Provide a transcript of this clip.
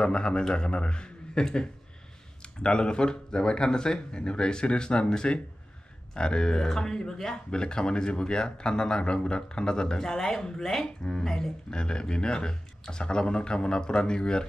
जानो हानाय जागोन आरो। दा लोगोफोर जाबाय थानोसै, बेनिफ्राय एसे रेस्ट लानोसै आरो। खामानि जेबो गैया। बेलेग खामानि जेबो गैया। थान्दा नांदों, बिराद थान्दा जादों। जालाय उन्दुलाय नायलाय। नायलाय बेनो आरो। आसा खालामो नोंथांमोना फुरा निउ इयार।